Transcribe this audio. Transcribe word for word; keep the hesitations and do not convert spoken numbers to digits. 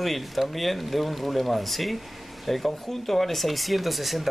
Reel también de un Ruleman, ¿sí? El conjunto vale seiscientos sesenta.